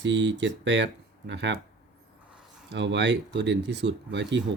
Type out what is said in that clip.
4 7 8 นะครับ เอาไว้ตัวเด่นที่สุดไว้ที่